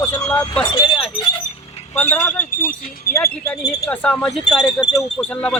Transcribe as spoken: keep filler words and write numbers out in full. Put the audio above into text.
उपोषणाला बसलेले आहेत. पंधरा ऑगस्ट दिवशी या ठिकाणी हे क- सामाजिक कार्यकर्ते उपोषणाला बस.